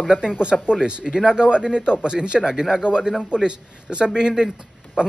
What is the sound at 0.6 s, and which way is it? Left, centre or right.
Speech, right.